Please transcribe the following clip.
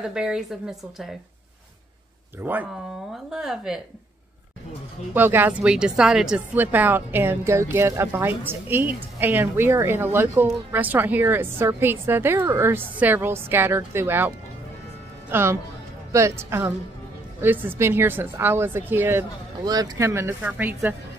The berries of mistletoe. They're white. Oh, I love it. Well, guys, we decided to slip out and go get a bite to eat, and we are in a local restaurant here at Sir Pizza. There are several scattered throughout, but this has been here since I was a kid. I loved coming to Sir Pizza.